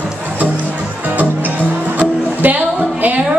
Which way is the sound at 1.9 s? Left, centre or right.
Right.